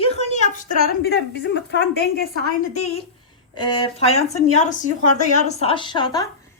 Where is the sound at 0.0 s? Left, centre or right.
Left.